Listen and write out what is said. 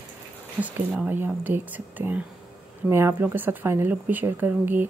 उसके अलावा ये आप देख सकते हैं, मैं आप लोगों के साथ फाइनल लुक भी शेयर करूँगी।